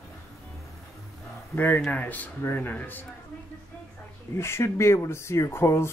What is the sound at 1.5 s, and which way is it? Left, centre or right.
Speech, left.